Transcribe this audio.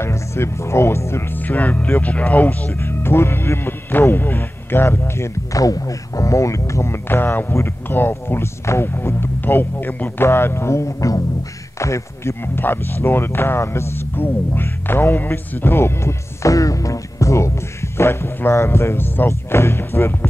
I said before, I sip the syrup, devil potion, put it in my throat. Got a candy coat. I'm only coming down with a car full of smoke, with the poke, and we riding hoodoo. Can't forget my partner slowing it down, that's a screw. Go on, mix it up, put the syrup in your cup. Like a flying little sauce, yeah, you better.